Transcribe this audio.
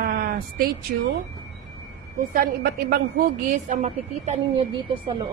Statue kung saan iba't ibang hugis ang makikita ninyo dito sa loob.